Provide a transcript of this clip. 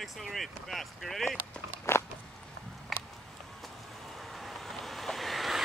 Accelerate fast. You ready?